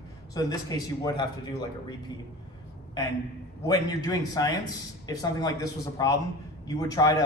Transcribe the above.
So in this case, you would have to do like a repeat. And when you're doing science, if something like this was a problem, you would try to